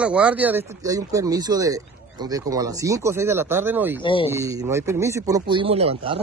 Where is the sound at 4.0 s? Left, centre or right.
Centre.